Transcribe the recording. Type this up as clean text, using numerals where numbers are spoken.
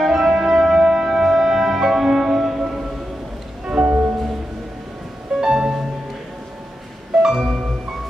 (no speech)